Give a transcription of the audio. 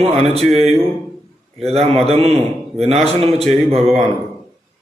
అణచివేయు లేదా మదమును వినాశనము చేయు భగవానుడు.